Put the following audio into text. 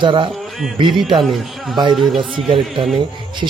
যারা বিড়ি টানে বাইরে বা সিগারেট টানে, সে।